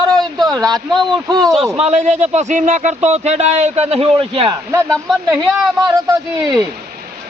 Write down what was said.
એમ તો રાતમાં ઓળખું. ચશ્મા લઈ લેજે, પછી એમ ના કરતો થેડા કે નહીં ઓળખ્યા. એટલે નંબર નહીં આવે મારો તો જી.